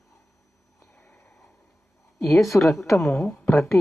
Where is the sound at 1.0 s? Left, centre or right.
Left.